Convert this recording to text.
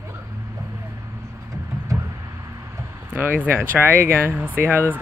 Oh, he's gonna try again. Let's see how this